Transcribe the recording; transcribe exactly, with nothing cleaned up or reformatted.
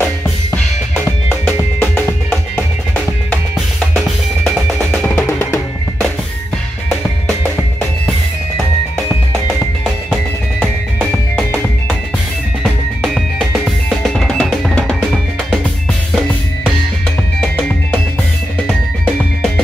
(no speech)